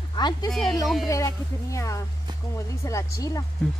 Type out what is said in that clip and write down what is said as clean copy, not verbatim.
Antes el hombre era que tenía, como dice la chila.